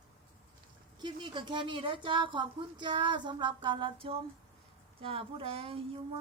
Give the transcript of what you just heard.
คลิปนี้ก็แค่นี้แล้วจ้า ขอบคุณจ้าสำหรับการรับชม จ้าผู้ใดอยู่เมือง